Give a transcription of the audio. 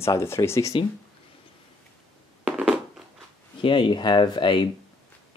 Inside the 360. Here you have a